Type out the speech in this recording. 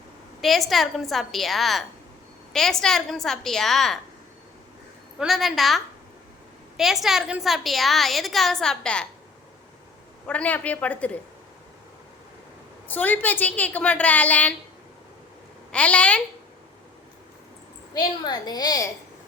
டேஸ்ட்டாக இருக்குன்னு சாப்பிட்டியா? டேஸ்ட்டாக இருக்குன்னு சாப்பிட்டியா? உன்னதான்டா, டேஸ்ட்டாக இருக்குன்னு சாப்பிட்டியா? எதுக்காக சாப்பிட்ட? உடனே அப்படியே படுத்துரு. சொல் பேச்சே கேட்க மாட்ற ஆலன். ஆலன், வேணுமா அது?